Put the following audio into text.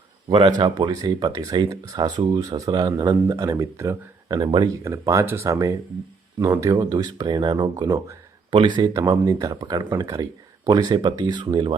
વરાછા પોલીસે પતિ સહિત સાસુ, સસરા, નણંદ અને મિત્ર અને મળી અને પાંચ સામે નોંધ્યો દુષ્પ્રેરણાનો ગુનો. પોલીસે તમામની ધરપકડ પણ કરી. પોલીસે પતિ સુનિલ.